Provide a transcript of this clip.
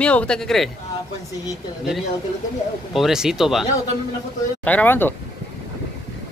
Miedo, ¿usted qué cree? Ah, pues sí, que le dé miedo, que le dé miedo. Pobrecito, va. ¿Está grabando?